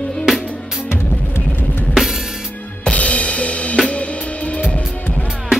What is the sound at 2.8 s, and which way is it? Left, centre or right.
Drum kit, left.